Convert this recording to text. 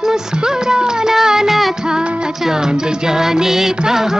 मुस्कुराना न था, चांद जाने कहाँ।